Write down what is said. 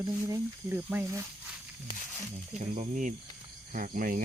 หนึ่งอยู่เด้ หลืบไม้เนี่ย คันบ่มีฮากไม้